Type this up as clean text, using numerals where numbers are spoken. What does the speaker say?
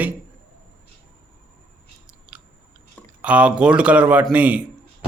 ఆ gold colour వాటిని.